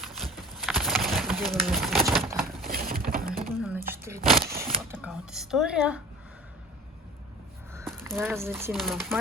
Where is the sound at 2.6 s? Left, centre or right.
Right.